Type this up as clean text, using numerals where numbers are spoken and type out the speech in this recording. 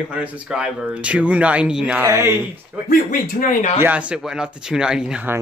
300 subscribers. 299. Hey, wait, 299? Yes, it went up to 299.